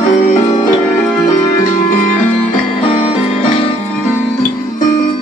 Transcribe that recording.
(no speech)